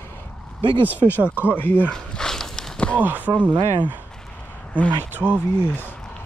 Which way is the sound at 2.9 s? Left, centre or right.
Right.